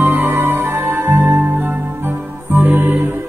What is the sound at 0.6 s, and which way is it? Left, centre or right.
Music, right.